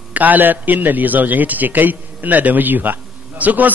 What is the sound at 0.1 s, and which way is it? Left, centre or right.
A man's voice, right.